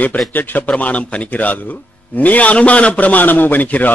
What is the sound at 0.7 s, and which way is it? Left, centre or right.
A man's voice, left.